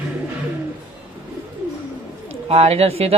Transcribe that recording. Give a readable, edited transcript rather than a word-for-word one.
আর এটার ফেদার।